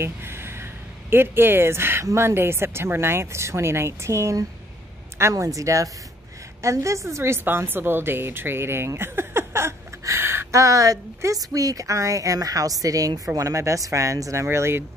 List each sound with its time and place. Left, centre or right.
0.0 s a sound: right
1.1 s a woman's voice: right
10.5 s a woman's voice: right